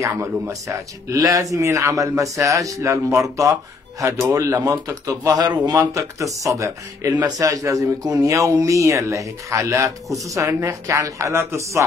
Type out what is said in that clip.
يعملوا مساج، لازم ينعمل مساج للمرضى هدول لمنطقة الظهر ومنطقة الصدر. المساج لازم يكون يوميا لهيك حالات، خصوصا نحكي عن الحالات الصعبة.